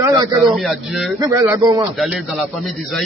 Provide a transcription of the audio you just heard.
Qui a permis à Dieu d'aller dans la famille d'Isaïe.